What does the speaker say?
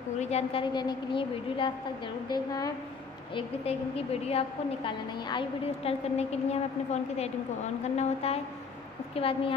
पूरी जानकारी लेने के लिए वीडियो लास्ट तक जरूर देखना है, एक भी सेकंड की वीडियो आपको निकालना नहीं है। आइए वीडियो स्टार्ट करने के लिए हमें अपने फ़ोन की सेटिंग को ऑन करना होता है। उसके बाद में।